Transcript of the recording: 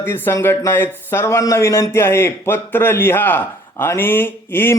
संघटना आहेत, सर्वांना विनंती आहे, पत्र लिहा आणि.